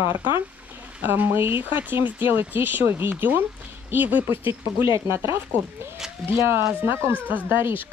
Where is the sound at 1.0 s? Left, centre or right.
Right.